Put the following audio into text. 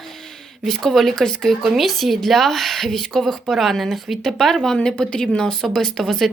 військово-лікарської комісії для військових поранених. Відтепер вам не потрібно особисто возити.